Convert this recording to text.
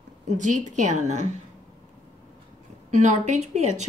जीत के आना। नॉटेज भी अच्छा।